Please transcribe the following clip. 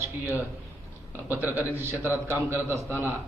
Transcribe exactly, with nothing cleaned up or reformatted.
राजकीय पत्रकारिता क्षेत्रात काम करत असताना.